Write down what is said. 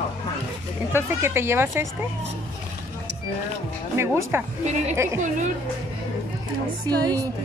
Entonces, ¿qué te llevas este? Me gusta. Pero este color. Sí.